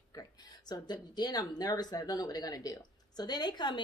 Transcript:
Great. So then I'm nervous. I don't know what they're going to do. So then they come